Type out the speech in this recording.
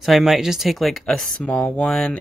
So I might just take like a small one.